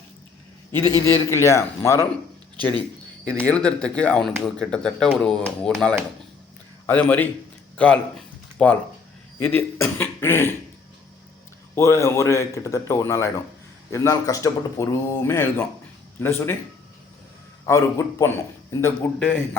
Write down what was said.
இது இது இருக்கு இல்லையா, மரம் செடி, இது எழுதுறதுக்கு அவனுக்கு கிட்டத்தட்ட ஒரு ஒரு நாள் ஆகிடும். அதே மாதிரி கால் பால், இது ஒரு கிட்டத்தட்ட ஒரு நாள் ஆகிடும். இருந்தாலும் கஷ்டப்பட்டு பொறுமையாக எழுதுவான். இல்லை சொல்லி அவர் குட் பண்ணும். இந்த குட்டு.